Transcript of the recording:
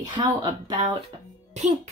How about a pink?